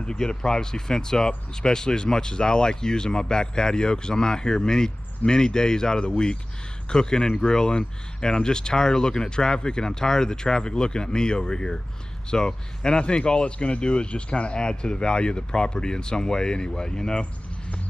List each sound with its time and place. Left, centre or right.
0.0 s speech: left